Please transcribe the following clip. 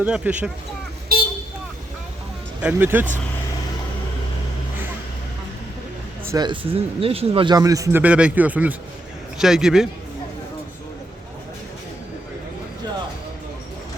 Ne yapıyorsun? Elimi tut. Sizin ne işiniz var caminin üstünde böyle bekliyorsunuz? Şey gibi.